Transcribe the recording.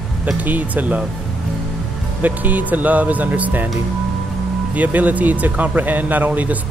The key to love. The key to love is understanding. The ability to comprehend not only the